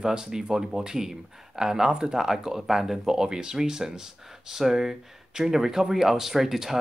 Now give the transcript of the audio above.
University volleyball team, and after that I got abandoned for obvious reasons. So during the recovery, I was very determined.